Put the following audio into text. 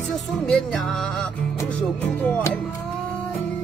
Xuống nền nhà uống rượu thoải mái.